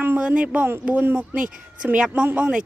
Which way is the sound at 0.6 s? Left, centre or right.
Right.